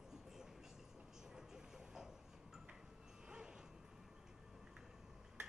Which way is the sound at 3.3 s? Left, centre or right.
Centre.